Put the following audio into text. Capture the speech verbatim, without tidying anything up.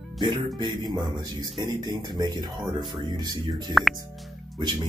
Bitter baby mamas use anything to make it harder for you to see your kids, which means